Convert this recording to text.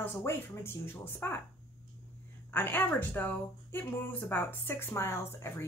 Away from its usual spot. On average, though, it moves about 6 miles every